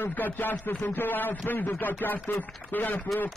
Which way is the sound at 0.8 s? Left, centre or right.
Left.